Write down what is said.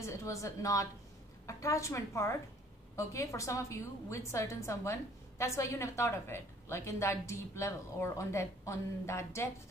It was not attachment part, okay, for some of you with certain someone. That's why you never thought of it, like in that deep level or on that depth.